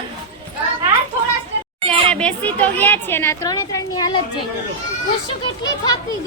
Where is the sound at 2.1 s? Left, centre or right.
Centre.